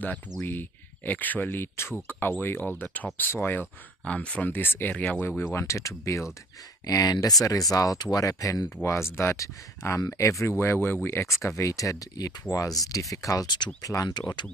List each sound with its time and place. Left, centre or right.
0.4 s speech: left
1.6 s speech: left
3.2 s speech: left
4.0 s speech: centre
4.5 s speech: left
4.9 s speech: centre
5.5 s speech: left
6.9 s speech: left
8.8 s speech: left
9.4 s speech: left
11.1 s speech: left